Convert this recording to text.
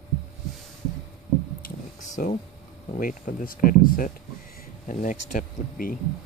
Like so. Wait for this guy to set, and next step would be